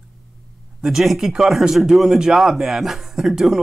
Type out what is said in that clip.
The janky cutters are doing the job, man. They're doing